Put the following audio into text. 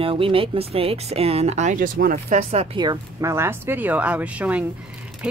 We make mistakes, and I just want to fess up here. My last video, I was showing